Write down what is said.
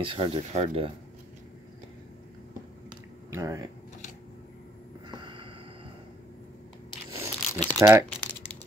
These cards are hard to... Alright. Next pack.